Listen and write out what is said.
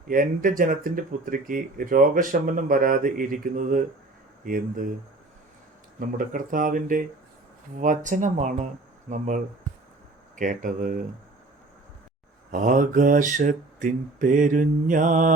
എന്റെ ജനത്തിന്റെ പുത്രിക്ക് രോഗശമനം വരാതെ ഇരിക്കുന്നത് എന്ത്? നമ്മുടെ കർത്താവിന്റെ വചനമാണ് നമ്മൾ കേട്ടത്. ആകാശത്തിൻ പെരുഞ്ഞാ.